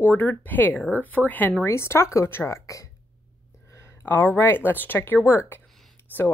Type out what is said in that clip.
Ordered pair for Henry's Taco Truck. All right, let's check your work. So